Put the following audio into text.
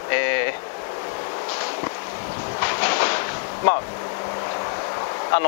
まあ。